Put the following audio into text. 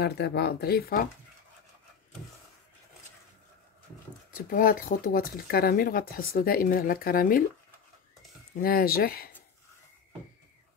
دابا ضعيفة. تبعوا هاد الخطوات في الكراميل وغتحصلوا دائما على كراميل ناجح.